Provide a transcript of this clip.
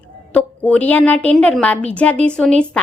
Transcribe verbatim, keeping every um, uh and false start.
તો કોરિયાના ટેન્ડરમાં બીજા દેશોને.